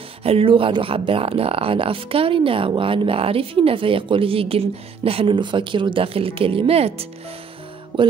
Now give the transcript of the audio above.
اللغة نعبر عن أفكارنا وعن معارفنا، فيقول هيجل نحن نفكر داخل الكلمات.